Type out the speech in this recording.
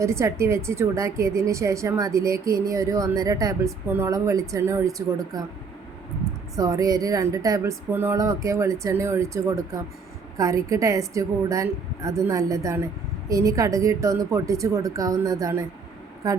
ഒരു ചട്ടി വെച്ച് ചൂടാക്കിയതിന് ശേഷം അതിലേക്ക് ഇനി ഒരു 1.5 ടേബിൾ സ്പൂണോളം വെളിച്ചെണ്ണ ഒഴിച്ചു കൊടുക്കാം. സോറി, ഒരു 2 ടേബിൾ സ്പൂണോളം ഒക്കെ വെളിച്ചെണ്ണ ഒഴിച്ചു കൊടുക്കാം. കറിക്ക് ടേസ്റ്റ് കൂടാൻ അത് നല്ലതാണ്. ഇനി കടുക് ഇട്ടൊന്ന് പൊട്ടിച്ച് കൊടുക്കാവുന്നതാണ്.